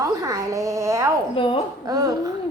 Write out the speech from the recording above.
องหายแล้ว เหรอ เออ